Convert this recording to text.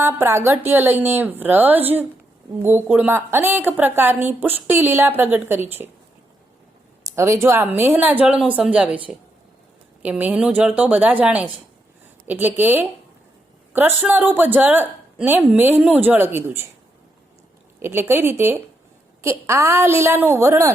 પ્રાગટ્ય લઈને વ્રજ ગોકુળમાં અનેક પ્રકારની પુષ્ટિ લીલા પ્રગટ કરી છે. હવે જો આ મેહના જળનું સમજાવે છે કે મેહનું જળ તો બધા જાણે છે, એટલે કે કૃષ્ણરૂપ જળને મેહનું જળ કીધું છે. એટલે કઈ રીતે કે આ લીલાનું વર્ણન.